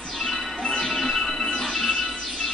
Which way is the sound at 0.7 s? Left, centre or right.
Centre.